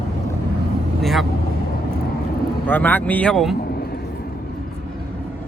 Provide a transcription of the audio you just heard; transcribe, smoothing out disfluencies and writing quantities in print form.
นี่ครับ รอยมาร์กมีครับผม